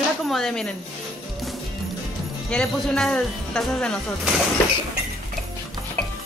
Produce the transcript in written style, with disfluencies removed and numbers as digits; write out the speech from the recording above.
La acomodé, miren. Ya le puse unas tazas de nosotros.